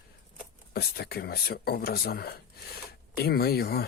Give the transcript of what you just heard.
Ось таким ось образом. І ми його.